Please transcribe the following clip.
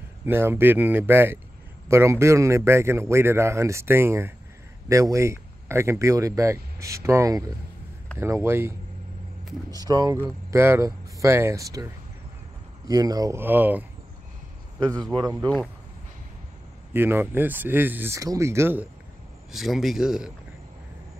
Now I'm building it back. But I'm building it back in a way that I understand. That way I can build it back stronger. In a way, stronger, better, faster. You know, this is what I'm doing. You know, it's gonna be good. It's gonna be good.